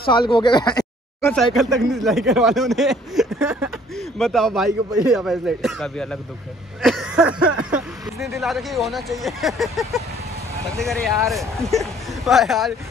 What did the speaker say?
साल हो गए साइकिल तक नहीं दिलाई घर वालों ने। बताओ भाई को पहले आप ऐसे इसका भी अलग दुख है। इसने दिला रखी होना चाहिए। बंद करे यार। भाई यार।